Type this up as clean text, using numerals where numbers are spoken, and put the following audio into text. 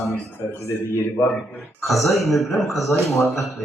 Literatürde bir yeri var mı? Kazayı mübrem, kazayı muallakla.